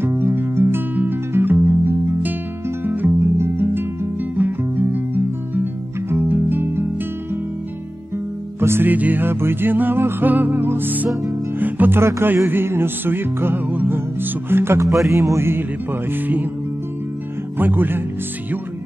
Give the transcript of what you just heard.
Посреди обыденного хаоса по Тракаю, Вильнюсу и Каунасу, как по Риму или по Афинам, мы гуляли с Юрой.